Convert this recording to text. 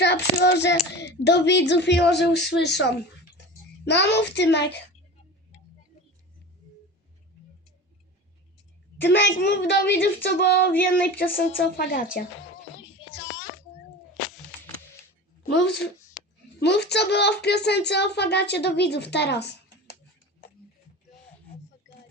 Ja przyłożę do widzów i może usłyszą. No mów, Tymek. Tymek, mów do widzów, co było w jednej piosence o Fagacie. Co? Mów, co było w piosence o Fagacie do widzów teraz.